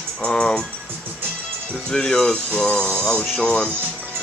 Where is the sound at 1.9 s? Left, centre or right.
Centre.